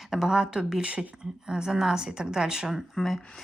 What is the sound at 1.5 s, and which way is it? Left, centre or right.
A woman's voice, centre.